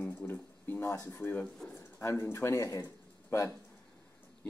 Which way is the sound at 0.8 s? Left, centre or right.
Left.